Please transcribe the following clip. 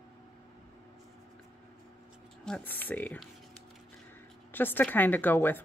Let's see. Just to kind of go with